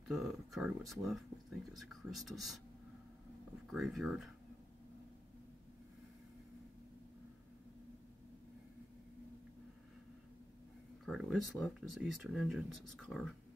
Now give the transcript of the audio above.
The card to its left, we think, is Christus of Graveyard. Card to its left is Eastern Engines' card.